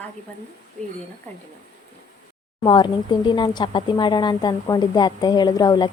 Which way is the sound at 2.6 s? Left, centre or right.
Centre.